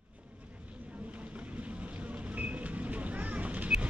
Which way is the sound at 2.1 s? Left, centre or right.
Right.